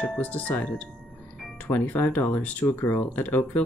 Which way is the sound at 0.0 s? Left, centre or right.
Left.